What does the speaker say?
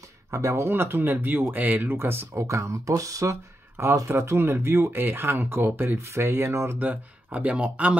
Abbiamo una tunnel view e Lucas Ocampos, altra tunnel view e Hanko per il Feyenoord. Abbiamo